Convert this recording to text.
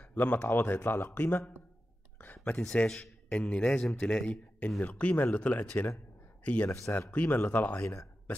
لما تعوض هيطلع لك قيمة. ما تنساش ان لازم تلاقي ان القيمة اللي طلعت هنا هي نفسها القيمة اللي طالعه هنا. بس.